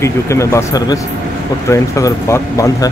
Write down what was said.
UK में bus service और train service बंद है।